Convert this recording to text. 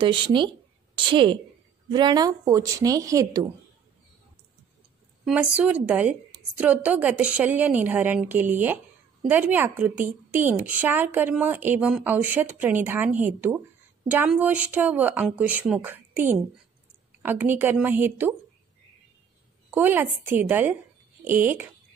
तोषणी 6 व्रण पोछने हेतु। मसूर दल स्रोतोगत शल्य निर्हरण के लिए। द्रव्य आकृति 3 क्षार कर्म एवं औषध प्रणिधान हेतु। जाम्बोष्ठ व अंकुशमुख 3 अग्निकर्म हेतु। कोलस्थिदल 1।